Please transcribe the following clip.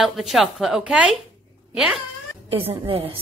The chocolate, okay? Yeah? Isn't this